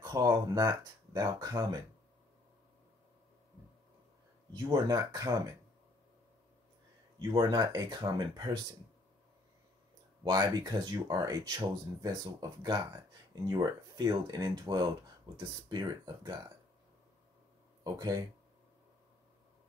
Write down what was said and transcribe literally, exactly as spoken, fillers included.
Call not thou common. You are not common. You are not a common person. Why? Because you are a chosen vessel of God, and you are filled and indwelled with the Spirit of God. Okay?